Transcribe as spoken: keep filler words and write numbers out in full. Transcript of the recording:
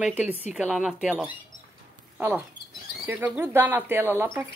Como é que eles ficam lá na tela, ó. Olha lá. Chega a grudar na tela lá pra